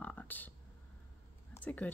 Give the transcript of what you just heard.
That's a good